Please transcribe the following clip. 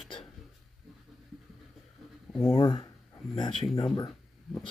Or a matching number. Looks